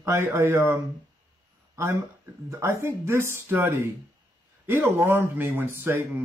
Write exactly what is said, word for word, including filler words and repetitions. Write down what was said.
I, I, um, I'm, I think this study, it alarmed me when Satan